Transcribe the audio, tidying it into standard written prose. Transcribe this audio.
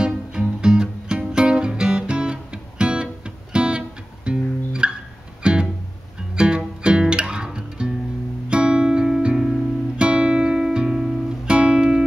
(no speech)